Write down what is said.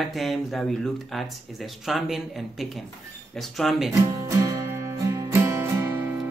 Terms that we looked at is the strumming and picking. The strumming.